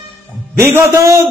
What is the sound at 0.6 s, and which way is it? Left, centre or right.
Speech, right.